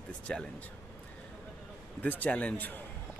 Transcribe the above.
This challenge.